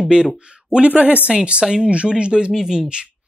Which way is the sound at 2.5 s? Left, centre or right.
Centre.